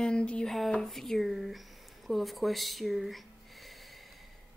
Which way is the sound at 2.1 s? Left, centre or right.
Centre.